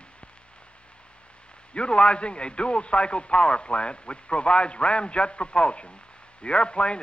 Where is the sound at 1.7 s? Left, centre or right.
Left.